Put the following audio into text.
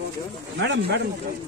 Madam, madam.